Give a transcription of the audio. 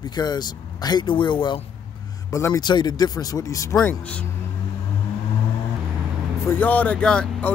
Because I hate the Wheelwell, but let me tell you the difference with these springs. For y'all that got, oh,